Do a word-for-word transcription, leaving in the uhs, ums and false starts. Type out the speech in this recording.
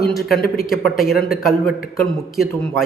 இன்று கண்டுபிடிக்கப்பட்ட இரண்டு கல்வெட்டுக்கள் முக்கியத்துவம்.